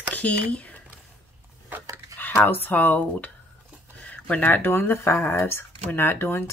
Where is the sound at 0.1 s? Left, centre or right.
Left.